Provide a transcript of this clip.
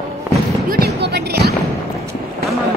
YouTube பண்றியா? ஆமா.